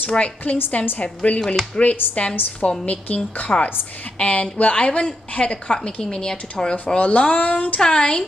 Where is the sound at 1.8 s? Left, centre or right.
Left.